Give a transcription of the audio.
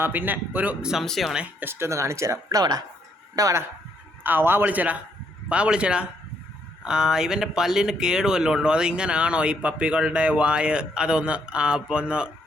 പിന്നെ ഒരു സംശയമാണേ, ജസ്റ്റ് ഒന്ന് കാണിച്ചു തരാം. ഇവിടെ വാടാ, ഇവിടെ വാടാ. ആ വാ പൊളിച്ചടാ, വാ പൊളിച്ചടാ. ഇവന്റെ പല്ലിന് കേട് വല്ലതും ഉണ്ടോ? അത് ഇങ്ങനാണോ ഈ പപ്പികളുടെ വായ? അതൊന്ന് ഒന്ന്.